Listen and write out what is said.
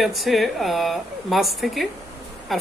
আছে মাছ থেকে। আর।